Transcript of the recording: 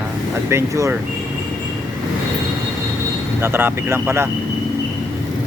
Adventure. Na traffic lang pala.